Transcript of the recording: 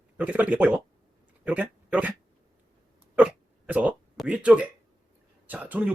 이렇게 색깔이 또 예뻐요. 이렇게, 이렇게, 이렇게 해서 위쪽에, 자, 저는 이